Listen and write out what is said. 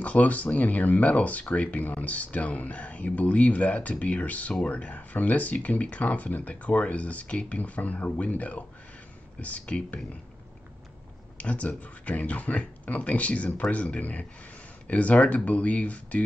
Closely and hear metal scraping on stone. You believe that to be her sword. From this you can be confident that Korrah is escaping from her window. Escaping. That's a strange word. I don't think she's imprisoned in here. It is hard to believe due